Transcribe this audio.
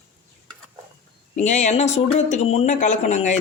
நீங்கள் எண்ணெய் சுடுறதுக்கு முன்னே கலக்கணுங்க.